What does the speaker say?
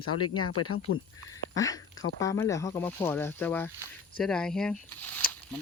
สาวเล็กย่างไปทางพุ่น อ่ะ เข้าป่ามาแล้ว เฮาก็มาพ้อแล้ว แต่ว่าเสียดายแฮง